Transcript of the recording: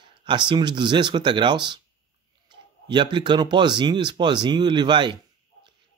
Acima de 250 graus. E aplicando o pozinho. Esse pozinho ele vai